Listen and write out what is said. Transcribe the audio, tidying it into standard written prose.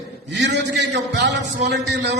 ఈ రోజుకే ఇంకా బ్యాలెన్స్ వాలంటీర్లు.